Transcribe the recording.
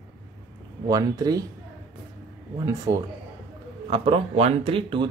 1314, அப்புறம் 13 2.